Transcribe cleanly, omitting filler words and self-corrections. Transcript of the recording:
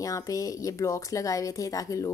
यहाँ पे ये ब्लॉक्स लगाए हुए थे ताकि लोग।